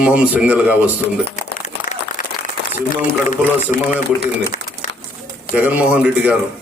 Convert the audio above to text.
Single గా వస్తుంది. సింహం కడుపులో సింహమే పుట్టింది. జగన్మోహన్ రెడ్డి గారు.